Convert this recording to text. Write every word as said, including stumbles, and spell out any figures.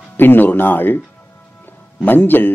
பின்னொரு நாள் மஞ்சள்.